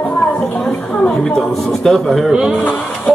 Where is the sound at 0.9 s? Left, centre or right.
Centre.